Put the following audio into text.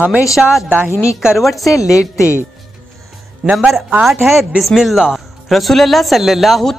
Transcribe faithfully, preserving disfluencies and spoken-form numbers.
हमेशा दाहिनी करवट से लेटते। नंबर आठ है बिस्मिल्लाह। रसूलुल्लाह सल्लल्लाहु।